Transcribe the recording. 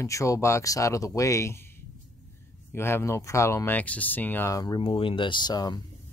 Control box out of the way, you have no problem accessing removing this.